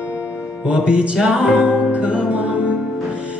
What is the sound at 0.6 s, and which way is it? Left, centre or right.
Music, right.